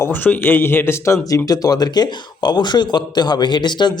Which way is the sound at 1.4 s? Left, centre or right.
Left.